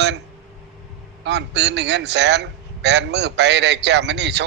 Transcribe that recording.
น นอนตื่นได้เงินแสน แบมือไปได้แก้วมณีโช